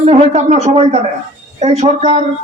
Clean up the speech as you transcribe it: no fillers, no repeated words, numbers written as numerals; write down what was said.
হয়েছে আপনারা সবাই জানেন। এই সরকার।